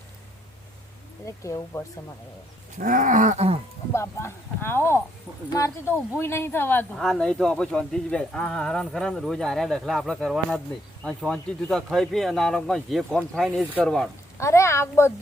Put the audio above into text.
એટલે કેવું પડશે મારે. બાપા આવો, મારથી તો ઊભું નહીં થવાતું. હા, નહીં તો આપણે શાંતિ જ બે. આ હારાન ખરા ને, રોજ આર્યા ડખલા આપણે કરવાના જ નહીં. અને શાંતિ તું તો ખાઈ પી અને આ લોકો જે કોમ થાય ને એ જ કરવાનું. અરે આ બધું.